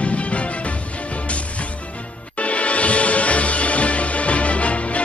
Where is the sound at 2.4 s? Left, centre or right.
Left.